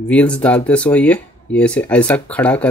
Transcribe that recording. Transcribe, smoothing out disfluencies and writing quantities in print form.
Wheels डालते सो ये ऐसे ऐसा खड़ा कर।